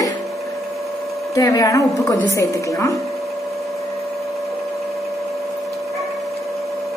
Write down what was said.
தேவையான உப்பு கொஞ்சம் சேர்த்துக்கலாம்.